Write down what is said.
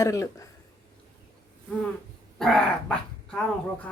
గారెలు. కారం.